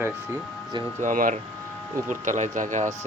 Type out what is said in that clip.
রাখছি, যেহেতু আমার উপরতলায় জায়গা আছে।